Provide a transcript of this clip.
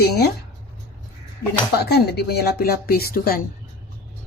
Ya. You nampak kan dia punya lapis-lapis tu kan.